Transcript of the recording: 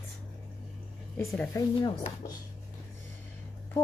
Et c'est la feuille numéro 5. Pour